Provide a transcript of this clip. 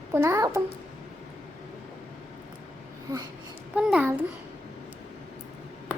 Bunu aldım. Bunu da aldım.